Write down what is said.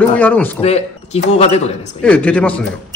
れをやるんですか？で、気泡が出とるじゃないですか。ええ、出てますね。